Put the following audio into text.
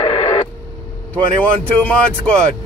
21-2 Mod Squad.